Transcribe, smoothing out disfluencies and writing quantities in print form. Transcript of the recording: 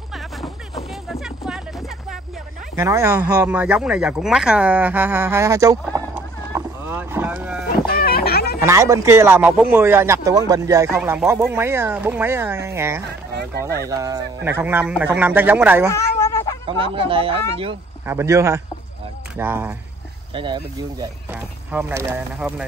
Nghe nói hôm giống này giờ cũng mắc ha chú. Hồi nãy bên kia là 140 nhập từ Quảng Bình về không làm bó bốn mấy ngàn. Còn này là này 05, này 05 chắc giống ở đây quá. 05 cái này ở Bình Dương. À Bình Dương hả? Dạ. Cái này ở Bình Dương vậy. À, hôm này.